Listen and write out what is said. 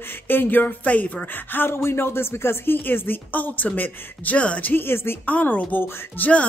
in your favor. How do we know this? Because he is the ultimate judge. He is the honorable judge.